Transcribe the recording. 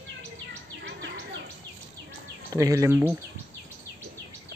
तो हे लिंबू।